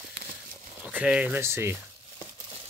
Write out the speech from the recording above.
Okay, let's see.